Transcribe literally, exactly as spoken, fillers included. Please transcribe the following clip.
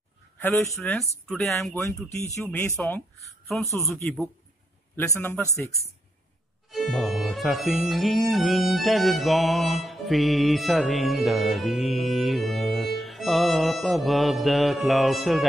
Hello students, today I am going to teach you May song from Suzuki book, lesson number six. Birds are singing, winter is gone, fish are in the river, up above the clouds.